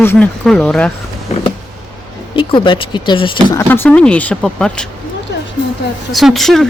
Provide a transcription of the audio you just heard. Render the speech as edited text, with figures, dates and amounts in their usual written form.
Różnych kolorach. I kubeczki też jeszcze są. A tam są mniejsze, popatrz. No też, no te. Są trzy.